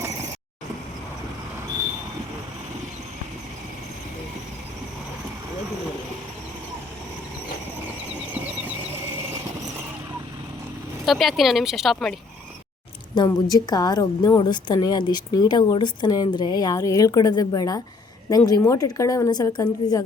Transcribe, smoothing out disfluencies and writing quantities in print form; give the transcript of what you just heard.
ಟೋಪಿ ಹಾಕ್ತೀನಿ, ಒಂದು ನಿಮಿಷ ಸ್ಟಾಪ್ ಮಾಡಿ. ನಮ್ಮ ಬುಜ್ಜಿ ಕಾರ್ ಒಬ್ಬನೇ ಓಡಿಸ್ತಾನೆ. ಅದೆಷ್ಟು ನೀಟಾಗಿ ಓಡಿಸ್ತಾನೆ ಅಂದರೆ ಯಾರು ಹೇಳ್ಕೊಡೋದೇ ಬೇಡ. ನಂಗೆ ರಿಮೋಟ್ ಇಟ್ಕೊಂಡೆ ಒಂದೊಂದ್ಸಲ ಕನ್ಫ್ಯೂಸ್.